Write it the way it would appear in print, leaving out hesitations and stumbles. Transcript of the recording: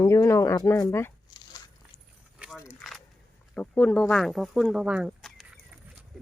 อยู่น้องอาบน้ำปะ พอคุณบ่ว่างพอคุณบ่ว่าง